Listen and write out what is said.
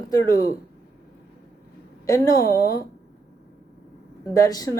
భక్తుడు ఎన్నో దర్శన.